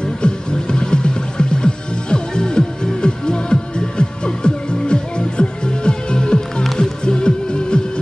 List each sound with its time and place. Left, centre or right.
0.2 s music: left